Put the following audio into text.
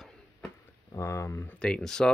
Dayton Sub.